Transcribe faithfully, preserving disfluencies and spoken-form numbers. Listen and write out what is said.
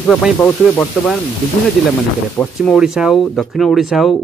ଦେଖିବା ପାଇଁ ପାଉଥିବେ ବର୍ତ୍ତମାନ ବିଭିନ୍ନ ଜିଲ୍ଲାମାନଙ୍କରେ, ପଶ୍ଚିମ ଓଡ଼ିଶା ହେଉ, ଦକ୍ଷିଣ ଓଡ଼ିଶା ହେଉ।